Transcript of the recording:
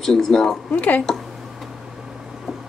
Now. Okay.